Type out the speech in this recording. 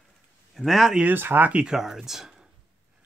And that is hockey cards.